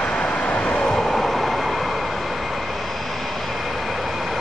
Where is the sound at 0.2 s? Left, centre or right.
Left.